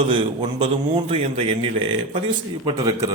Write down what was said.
93 என்ற எண்ணிலே பதிவு செய்யப்பட்டிருக்கிறது.